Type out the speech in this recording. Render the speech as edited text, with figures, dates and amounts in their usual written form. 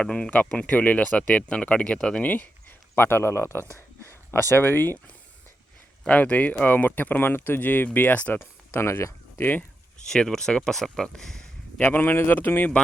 काढून कापून ठेवलेले असतात, ते तणकाट घेतात आणि पाटाला लावतात. अशावेळी काय होते, मोठ्या प्रमाणात जे बिया असतात तणाच्या ते शेतभर सगळं पसरतात. याप्रमाणे जर तुम्ही.